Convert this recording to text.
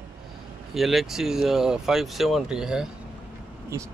ये लेक्सस 570 है। इस।